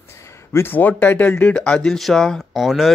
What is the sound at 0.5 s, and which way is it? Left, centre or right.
Speech, left.